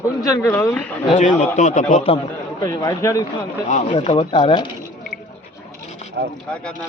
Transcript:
కొంచెం రాదు. మొత్తం. మొత్తం. ఒక వైట్ షర్ట్ ఇస్తున్నా అంతే. ఎంత పోతారా?